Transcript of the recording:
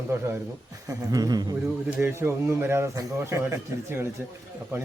സന്തോഷമായിരുന്നു. ഒരു ദേഷ്യം ഒന്നും വരാതെ സന്തോഷമായിട്ട് ചിരിച്ച് കളിച്ച് ആ പണി.